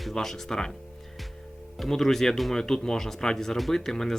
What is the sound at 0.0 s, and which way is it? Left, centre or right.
Speech, centre.